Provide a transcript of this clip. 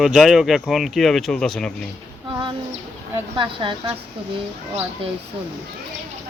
তো যাই হোক, এখন কিভাবে চলতেছেন আপনি? এখন এক বাসায় কাজ করি, ওদের চলি।